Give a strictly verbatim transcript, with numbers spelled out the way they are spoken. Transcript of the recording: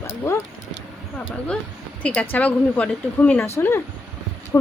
বাবা গো, বাবা গো, ঠিক আছে, আবার ঘুমিয়ে পড়ো, একটু ঘুমিয়ে না শোনা।